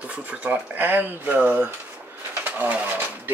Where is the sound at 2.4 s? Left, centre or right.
Right.